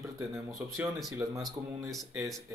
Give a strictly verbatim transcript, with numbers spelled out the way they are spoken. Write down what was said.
Tenemos opciones y las más comunes es